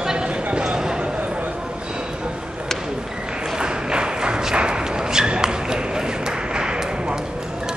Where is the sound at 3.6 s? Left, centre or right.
Right.